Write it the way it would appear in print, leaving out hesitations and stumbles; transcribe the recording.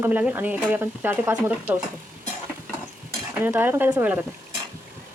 कमी लागेल आणि एका वेळी आपण 4 ते 5 मोदक तळू शकतो आणि तळायला पण काही जास्त वेळ लागत नाही.